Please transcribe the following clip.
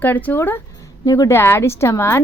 ఇక్కడ చూడు, నీకు డాడీ ఇష్టమా?